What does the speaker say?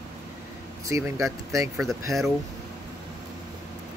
It's even got the thing for the pedal.